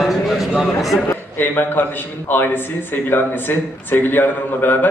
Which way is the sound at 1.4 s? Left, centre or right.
Left.